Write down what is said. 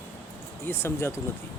એ સમજાતું નથી.